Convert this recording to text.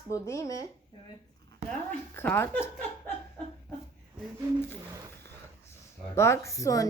Bu değil mi? Evet. Ya. Kart. Öyle mi diyor? Bak.